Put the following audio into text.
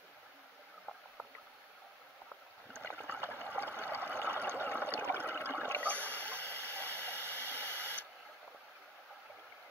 (no speech)